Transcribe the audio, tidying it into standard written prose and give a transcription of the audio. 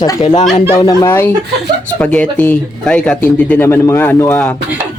At kailangan daw na may spaghetti. Ay, katindi din naman ng mga ano ah.